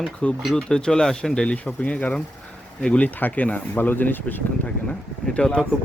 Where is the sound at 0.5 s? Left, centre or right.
Centre.